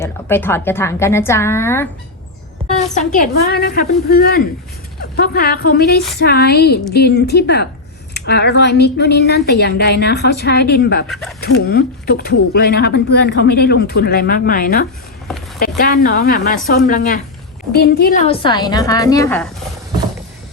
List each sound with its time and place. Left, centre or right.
0.0 s a woman's voice: centre
2.7 s a woman's voice: left
11.1 s speech: centre
11.4 s a woman's voice: left
15.3 s a sound: centre
15.8 s a woman's voice: left; by 19.5 s centre